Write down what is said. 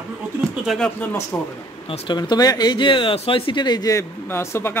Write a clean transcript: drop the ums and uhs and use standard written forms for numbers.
অতিরিক্ত জায়গা আপনার নষ্ট হবে না। নষ্ট হবে না। তো ভাইয়া এই যে 6 সিটের এই যে সোফা।